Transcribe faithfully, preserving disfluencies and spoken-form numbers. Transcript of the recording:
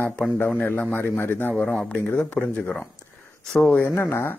Up and down எல்லாம் மாறி மாறி தான் வரும் அப்படிங்கிறத புரிஞ்சுக்கிறோம். ஸோ என்னன்னா